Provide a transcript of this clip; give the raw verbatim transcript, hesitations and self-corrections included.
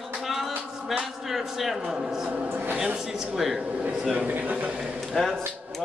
Collins, Master of Ceremonies, M C Squared. So that's.